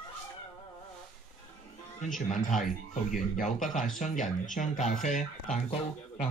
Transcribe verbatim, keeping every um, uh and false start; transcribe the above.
安全問題，桃園有不法商人將咖啡、蛋糕。